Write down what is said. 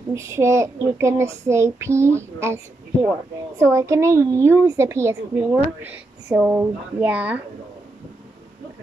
You're gonna say PS4. So I'm gonna use the PS4. So yeah.